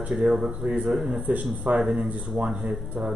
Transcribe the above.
Jahdail, but please, an efficient 5 innings, just one hit,